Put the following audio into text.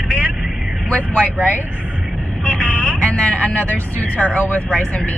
With white rice. And then another stewed turtle with rice and beans.